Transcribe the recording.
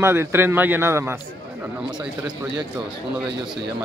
Del Tren Maya nada más. Bueno, nada más hay tres proyectos. Uno de ellos se llama